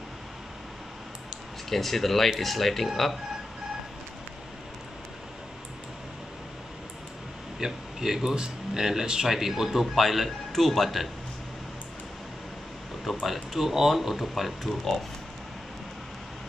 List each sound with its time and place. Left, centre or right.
1.7 s speech: centre
7.6 s speech: centre
13.0 s speech: centre